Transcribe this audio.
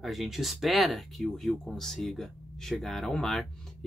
A gente espera que o rio consiga chegar ao mar.